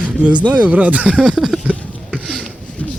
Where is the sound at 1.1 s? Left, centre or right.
Centre.